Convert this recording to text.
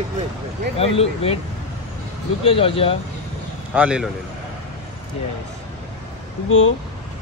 Ma'am, look, wait. Look here, Georgia. हाँ, ले लो, ले लो। Yes. To go.